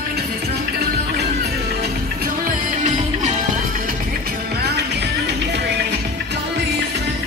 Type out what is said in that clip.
'Cause he's drunk and alone too. Don't let him in. You have to kick him out again. Three, don't be his friend.